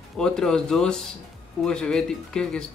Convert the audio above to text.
Otros dos USB, ¿qué es?